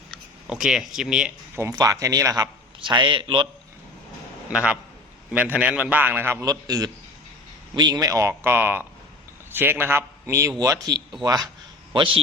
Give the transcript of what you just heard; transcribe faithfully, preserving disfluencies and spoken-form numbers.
โอเค คลิปนี้ผมฝากแค่นี้แหละครับ ใช้รถ นะครับ maintenance มันบ้างนะครับ รถอืด วิ่งไม่ออกก็ เช็คนะครับ มีหัวทีหัว หัวฉีด